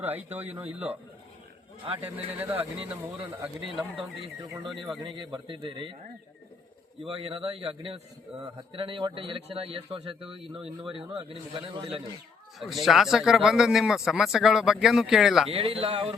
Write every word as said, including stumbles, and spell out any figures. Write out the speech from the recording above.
ಐತೋ ಏನೋ ಇಲ್ಲೋ. ಆ ಟೈಮ್ನಲ್ಲಿ ಏನದ, ಅಗ್ನಿ ನಮ್ಮ ಊರು, ಅಗ್ನಿ ನಮ್ದು ಅಂತ ತಿಳ್ಕೊಂಡು ನೀವು ಅಗ್ನಿಗೆ ಬರ್ತಿದ್ದೀರಿ. ಇವಾಗ ಏನದ, ಈಗ ಅಗ್ನಿ ಆ, ಹತ್ತಿರನೇ ಒಟ್ಟು ಎಲೆಕ್ಷನ್ ಆಗಿ ಎಷ್ಟು ವರ್ಷ ಆಯ್ತು, ಇನ್ನು ಇನ್ನುವರೆಗೂ ಅಗ್ನಿ ಮುಖನೇ ನೋಡಿಲ್ಲ ನೀವು. ಶಾಸಕರು ಬಂದು ನಿಮ್ಮ ಸಮಸ್ಯೆಗಳ ಬಗ್ಗೆನೂ ಕೇಳಿಲ್ಲ. ಹೇಳಿಲ್ಲ ಅವ್ರು.